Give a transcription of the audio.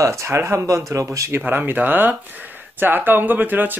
잘 한번 들어보시기 바랍니다. 자, 아까 언급을 드렸지만.